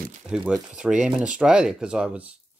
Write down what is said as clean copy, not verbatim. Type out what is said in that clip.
who worked for 3M in Australia, because I was